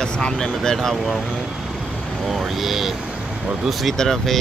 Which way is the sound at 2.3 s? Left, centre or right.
Centre.